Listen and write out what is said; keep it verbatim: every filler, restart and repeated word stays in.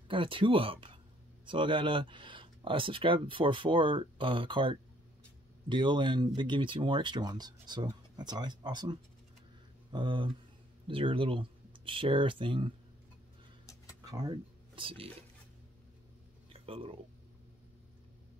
Got a two up. So I got a, I subscribed for a four uh, cart deal, and they give me two more extra ones. So that's awesome. Uh, there's your little share thing card. Let's see. Got a little.